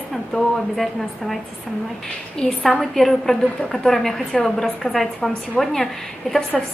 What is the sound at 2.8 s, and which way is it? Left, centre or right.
A woman's voice, centre.